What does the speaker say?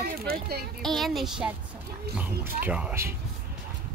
And they shed so much. Oh my gosh.